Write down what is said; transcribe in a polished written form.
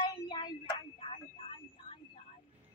Ay, ay, ay, ay, ay, ay.